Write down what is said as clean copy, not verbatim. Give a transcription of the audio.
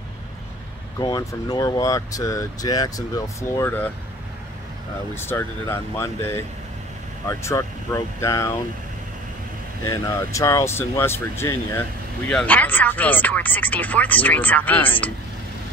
Going from Norwalk to Jacksonville, Florida. We started it on Monday. Our truck broke down in Charleston, West Virginia. We got Head southeast towards 64th Street Southeast.